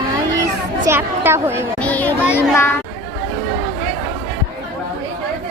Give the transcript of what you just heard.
চ্যাপটা হয়ে গেছে। মেরি মা।